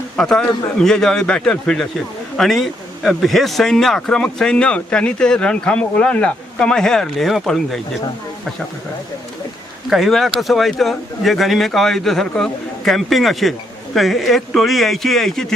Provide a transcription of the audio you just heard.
आता म्हणजे ज्यावेळी बॅटल फील्ड असेल आणि हे सैन्य, आक्रमक सैन्य, त्यांनी ते रणखांब ओलांडला का मग हे हरले, हे मग पळून जायचे. अशा प्रकारे काही वेळा कसं व्हायचं, जे गनिमी कावा युद्धासारखं कॅम्पिंग असेल तर हे एक टोळी यायची यायची.